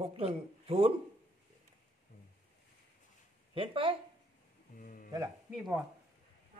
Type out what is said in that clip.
610 เห็นไป ใช่ล่ะ มีบ่